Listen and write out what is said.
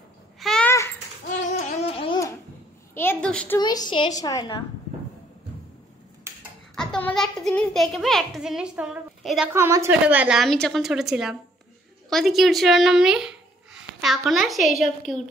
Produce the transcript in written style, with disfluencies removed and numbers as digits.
হ্যাঁ, এ দুষ্টুমি শেষ হয় না। আর তোমাদের একটা জিনিস দেখবে, একটা জিনিস তোমরা, এই দেখো আমার ছোটবেলা, আমি যখন ছোট ছিলাম কত কিউট ছিল না আমি, এখন আর সেই সব কিউট।